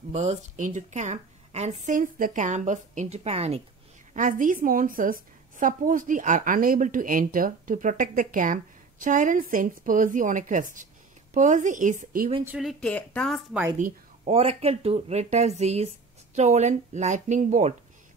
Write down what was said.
Bursts into camp and sends the campers into panic. As these monsters supposedly are unable to enter to protect the camp, Chiron sends Percy on a quest. Percy is eventually tasked by the Oracle to retrieve Zeus' stolen lightning bolt.